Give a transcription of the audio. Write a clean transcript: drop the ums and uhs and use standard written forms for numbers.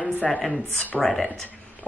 Mindset and spread it.